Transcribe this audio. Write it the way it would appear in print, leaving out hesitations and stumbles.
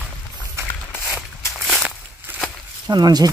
Sao nó chỉ.